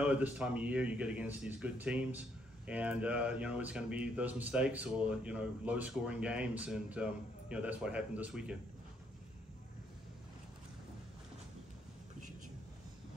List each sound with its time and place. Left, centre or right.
0.0 s speech: centre